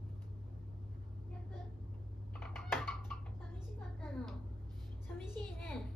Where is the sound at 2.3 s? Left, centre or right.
Centre.